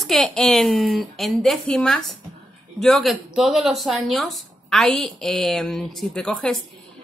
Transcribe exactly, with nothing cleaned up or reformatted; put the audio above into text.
Es que en, en décimas, yo creo que todos los años hay, eh, si te coges